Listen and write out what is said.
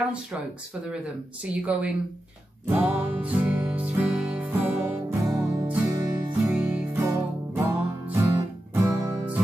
Downstrokes for the rhythm. So you're going 1, 2, 3, 4, 1, 2, 3, 4, 1, 2, 1,